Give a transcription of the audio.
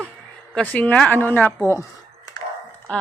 Kasi nga, ano na po,